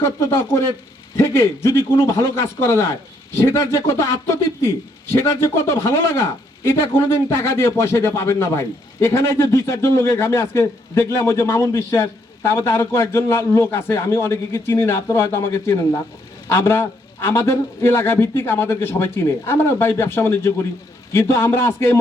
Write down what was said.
একত্রতা করে থেকে যদি কোনো ভালো কাজ করা যায়, সেটার যে কত আত্মতৃপ্তি, সেটার যে কত ভালো লাগা, এটা কোনোদিন টাকা দিয়ে পয়সা দিয়ে পাবেন না ভাই। এখানে যে দুই চারজন লোকের আমি আজকে দেখলাম, ওই যে মামুন বিশ্বাস, তারপরে আরো কয়েকজন লোক আছে, আমি অনেকে চিনি না, আপনারা হয়তো আমাকে চেনেন না। আমরা আমাদের এলাকা ভিত্তিক আমাদেরকে সবাই চিনে, আমরা ভাই ব্যবসা বাণিজ্য করি, কিন্তু আমরা আজকে এই